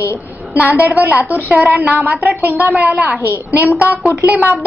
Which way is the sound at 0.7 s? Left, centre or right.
Right.